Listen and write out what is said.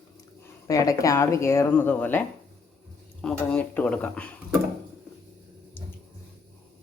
അപ്പോൾ ഇടയ്ക്ക് ആവി കയറുന്നത് പോലെ നമുക്കങ്ങ് ഇട്ട് കൊടുക്കാം.